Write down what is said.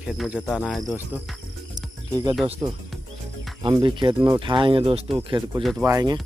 खेत में जोताना है दोस्तों। ठीक है दोस्तों, हम भी खेत में उठाएंगे दोस्तों, खेत को जोतवाएंगे।